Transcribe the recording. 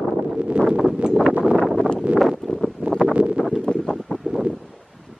(no speech)